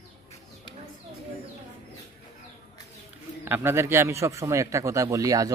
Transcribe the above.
আপনাদেরকে আমি সব সময় একটা কথা বলি, আজও।